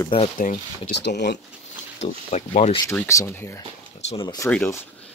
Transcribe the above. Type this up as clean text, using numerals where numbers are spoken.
Bad thing. I just don't want the like water streaks on here. That's what I'm afraid of.